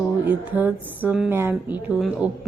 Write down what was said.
इथंच मॅम इथून.